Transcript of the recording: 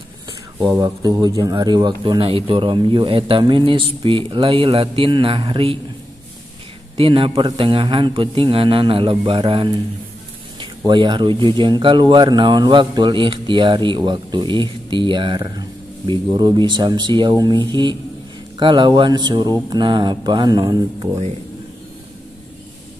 Wa waktuhu jeung ari waktuna itu romyu eta minisfi lailatin nahri tina pertengahan peutinganana lebaran. Wa yahruju jeung kaluar naon waktul ikhtiari waktu ikhtiar biguru bisamsi yaumihi kalawan surupna panon poe.